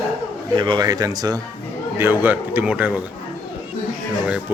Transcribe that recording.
हे बघा, हे त्यांचं देवघर किती मोठं आहे बघा. हे बघा, हे.